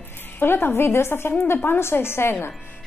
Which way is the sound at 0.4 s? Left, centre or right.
Left.